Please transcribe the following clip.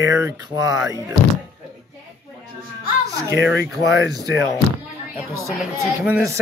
Scary Clyde. Scary Clydesdale. Episode number 2 coming this.